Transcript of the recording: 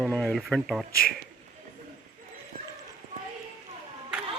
Elephant arch.